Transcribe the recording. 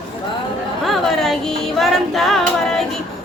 வராகி வரம் தா வராகி.